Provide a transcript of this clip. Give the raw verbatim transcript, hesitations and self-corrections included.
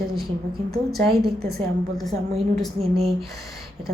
জিনিস কিনবো, কিন্তু যাই দেখতেছে আমি বলতেছে আম্মু এই নুডলস নিয়ে নেই, এটা।